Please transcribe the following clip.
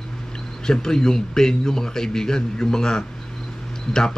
Siyempre, yung venue, mga kaibigan, yung mga dapat.